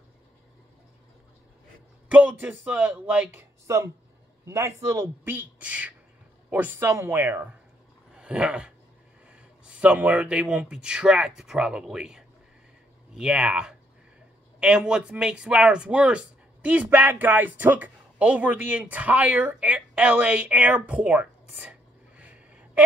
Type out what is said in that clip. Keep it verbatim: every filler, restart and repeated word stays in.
Go to, uh, like, some nice little beach or somewhere. Somewhere they won't be tracked, probably. Yeah. And what makes matters worse, these bad guys took over the entire L A airport.